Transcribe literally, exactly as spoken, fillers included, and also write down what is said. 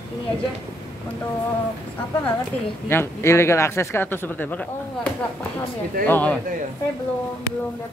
Ini aja untuk apa nggak ngerti deh. Di, yang illegal access kah atau seperti apa, Kak? Oh, nggak nggak paham ya. Oh, oh. Saya belum belum.